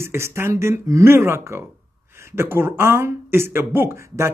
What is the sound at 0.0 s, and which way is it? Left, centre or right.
Speech, right.